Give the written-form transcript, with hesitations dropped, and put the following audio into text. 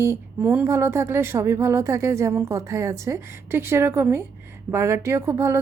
মন ভালো থাকলে সবই ভালো থাকে, যেমন কথায় আছে, ঠিক সেরকমই বার্গারটিও খুব ভালো।